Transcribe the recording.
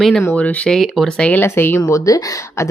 நம்ம ஒரு செயலை செய்யும்போது அது.